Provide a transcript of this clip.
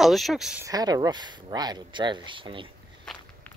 Oh, this truck's had a rough ride with drivers. I mean,